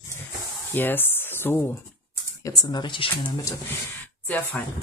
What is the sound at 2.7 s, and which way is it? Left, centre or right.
Speech, left.